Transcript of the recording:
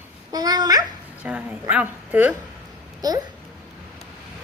นั่งมั้ย ใช่ เอาถือ จื้อ